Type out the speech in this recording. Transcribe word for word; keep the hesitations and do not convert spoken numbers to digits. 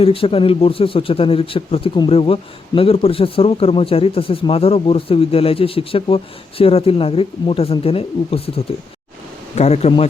निरीक्षक अनिल बोरसे, स्वच्छता निरीक्षक प्रतीक उमरे व नगर परिषद सर्व कर्मचारी तसेच माधवराव बोरस्ते विद्यालयाचे शिक्षक व शहरातील नागरिक मोठ्या संख्येने उपस्थित होते. कार्यक्रमात.